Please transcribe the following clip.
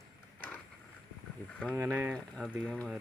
ഇപ്പം അങ്ങനെ അധികം.